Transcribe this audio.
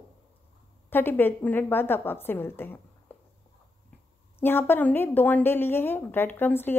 30 minute बाद आप आपसे मिलते हैं। यहाँ पर हमने 2 अंडे लिए हैं, ब्रेड क्रम्स लिए।